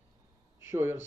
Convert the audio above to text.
Show your